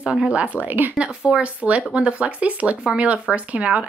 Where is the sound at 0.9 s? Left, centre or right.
Right.